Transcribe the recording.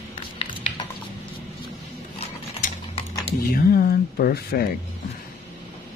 Yan, perfect.